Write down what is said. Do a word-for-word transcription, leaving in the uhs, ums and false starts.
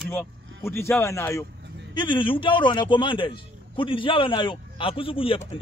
Kuti ndichava nayo. Izvi zviri kutaurwa nakomanda izvi kuti ndichava nayo hakusi kunyepa.